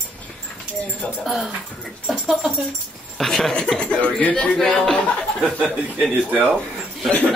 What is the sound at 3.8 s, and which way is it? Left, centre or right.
Speech, left.